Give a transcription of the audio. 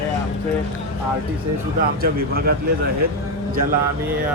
आमचे आर्टिस्ट हे सुद्धा आमच्या विभागातलेच आहेत, ज्याला आम्ही.